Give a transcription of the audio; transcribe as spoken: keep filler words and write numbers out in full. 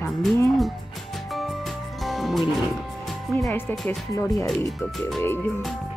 También. Muy lindo. Mira este que es floreadito, qué bello.